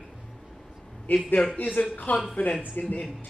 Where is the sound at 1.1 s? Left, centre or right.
Left.